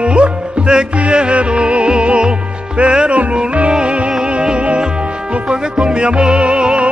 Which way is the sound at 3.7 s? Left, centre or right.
Right.